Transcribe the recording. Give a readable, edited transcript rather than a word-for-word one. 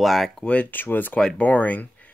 Black, which was quite boring.